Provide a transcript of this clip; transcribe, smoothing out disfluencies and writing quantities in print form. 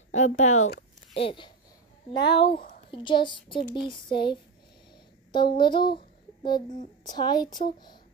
About it. Now, just to be safe, the title.